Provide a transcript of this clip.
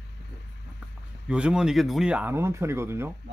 요즘은 이게 눈이 안 오는 편이거든요.